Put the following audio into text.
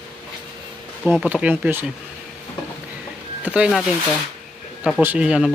Pumuputok yung fuse eh. Tatry natin to. Tapos i-ano.